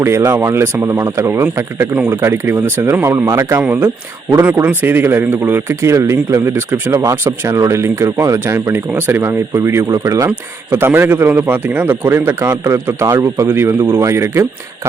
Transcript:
எல்லா வானிலை சம்பந்தமான தகவல்களும் டக்கு டக்குன்னு உங்களுக்கு அடிக்கடி வந்து சேர்ந்துடும். அப்படி மறக்காமல் வந்து உடனுக்குடன் செய்திகள் அறிந்து கொள்வதற்கு கீழே லிங்க்ல வந்து டிஸ்கிரிப்ஷனில் வாட்ஸ்அப் சேனலோட லிங்க் இருக்கும், அதில் ஜாயின் பண்ணிக்கோங்க. சரி வாங்க இப்போ வீடியோக்குள்ளே போயிடலாம். இப்போ தமிழகத்தில் வந்து பார்த்தீங்கன்னா அந்த குறைந்த காற்றழுத்த தாழ்வு பகுதி வந்து உருவாகியிருக்கு.